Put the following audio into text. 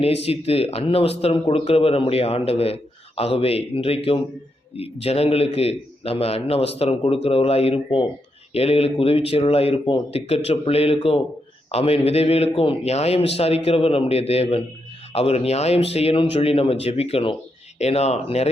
நேசித்து அன்னவஸ்திரம் கொடுக்கிறவர் நம்முடைய ஆண்டவர். ஆகவே இன்றைக்கும் ஜனங்களுக்கு நம்ம அன்ன வஸ்திரம் கொடுக்கிறவர்களாக இருப்போம். ஏழைகளுக்கு உதவி செய்கிறவர்களாக இருப்போம். திக்கற்ற பிள்ளைகளுக்கும் ஆமென் விதவைகளுக்கும் நியாயம் விசாரிக்கிறவர் நம்முடைய தேவன். அவர் நியாயம் செய்யணும்னு சொல்லி நம்ம ஜெபிக்கணும். ஏன்னா நிறைய.